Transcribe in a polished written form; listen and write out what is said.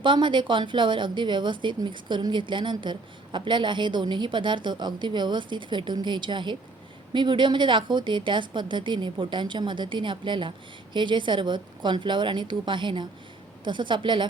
तुपामध्ये कॉर्नफ्लॉवर अगदी व्यवस्थित मिक्स करून घेतल्यानंतर आपल्याला हे दोन्ही पदार्थ अगदी व्यवस्थित फेटून घ्यायचे आहेत. मी व्हिडिओमध्ये दाखवते त्याच पद्धतीने बोटांच्या मदतीने आपल्याला हे जे सर्व कॉर्नफ्लॉवर आणि तूप आहे ना, तसंच आपल्याला.